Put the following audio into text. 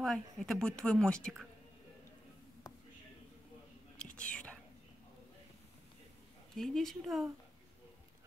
Давай, это будет твой мостик. Иди сюда. Иди сюда.